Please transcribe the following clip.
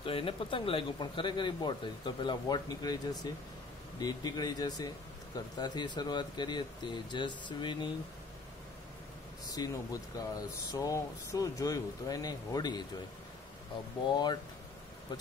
તો એને પતંગ લાગ્યું, પણ ખરેખર બોટ હતી. તો પેલા વોટ નીકળી જશે, did નીકળી જશે. કર્તાથી શરૂઆત કરીએ. તેજસ્વીની, સીનું ભૂતકાળ સો. શું જોયું? તો એને હોડી જોઈ. અ બોટ.